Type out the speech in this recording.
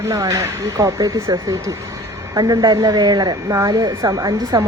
ഈ cooperative society. പണ്ടുണ്ടായിരുന്ന വേളറ 4-5.